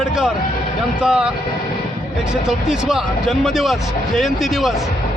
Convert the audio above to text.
आंबेडकर यांचा 134वा जन्मदिवस, जयंती दिवस.